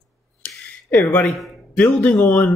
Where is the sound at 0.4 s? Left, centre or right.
Left.